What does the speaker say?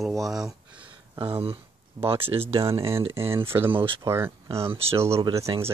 Little while. Box is done and in for the most part. Still a little bit of things.